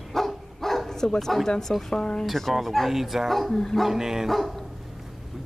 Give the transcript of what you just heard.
So what's been done so far? Took all the weeds out, and then we